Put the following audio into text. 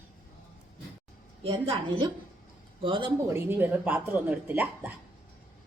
എന്താണേലും ഗോതമ്പ് പൊടി ഇനി വേറെ പാത്രമൊന്നും എടുത്തില്ല. ദാ.